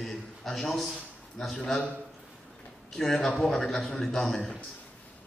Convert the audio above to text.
Agences nationales qui ont un rapport avec l'action de l'État en mer.